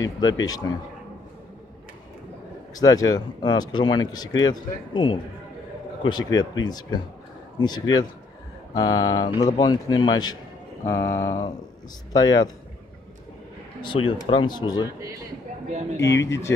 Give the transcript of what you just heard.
Подопечными. Кстати, скажу маленький секрет. Ну, какой секрет, в принципе? Не секрет. На дополнительный матч стоят судьи французы. И видите,